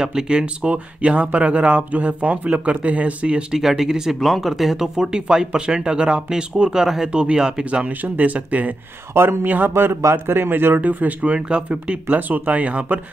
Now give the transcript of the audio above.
Applicants को यहाँ पर अगर आप जो है form fill up करते हैं, SC ST category से बिलोंग करते हैं तो 45% अगर आपने स्कोर करा है तो भी आप एग्जामिनेशन दे सकते हैं। और यहाँ पर बात करें majority of student का 50+ होता है यहाँ पर।